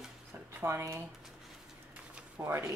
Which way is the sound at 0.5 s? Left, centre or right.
Right.